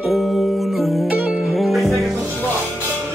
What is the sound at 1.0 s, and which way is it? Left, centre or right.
Music, right.